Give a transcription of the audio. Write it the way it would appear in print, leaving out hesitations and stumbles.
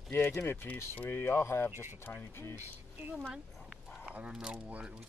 Yeah, give me a piece, sweetie. I'll have just a tiny piece. You don't mind. I don't know what.